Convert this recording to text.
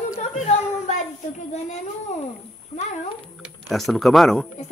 Não tô pegando no lambari, tô pegando é no camarão. Essa no camarão.